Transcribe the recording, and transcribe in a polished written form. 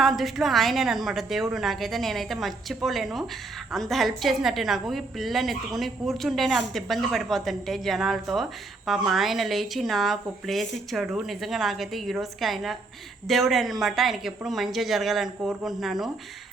నా దృష్టిలో ఆయనేనమాట దేవుడు. నాకైతే నేనైతే మర్చిపోలేను, అంత హెల్ప్ చేసినట్టే నాకు. ఈ పిల్లని ఎత్తుకుని కూర్చుంటేనే అంత ఇబ్బంది పడిపోతుంటే జనాలతో, పాపం ఆయన లేచి నాకు ప్లేస్ ఇచ్చాడు. నిజంగా నాకైతే ఈ రోజుకి ఆయన దేవుడు అనమాట. ఆయనకి ఎప్పుడు మంచిగా జరగాలని కోరుకుంటున్నాను.